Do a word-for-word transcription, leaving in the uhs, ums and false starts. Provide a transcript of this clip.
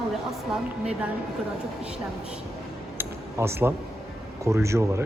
Ve aslan neden bu kadar çok işlenmiş? Aslan koruyucu olarak.